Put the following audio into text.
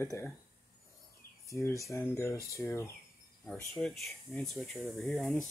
Right there. Fuse then goes to our switch, main switch right over here on this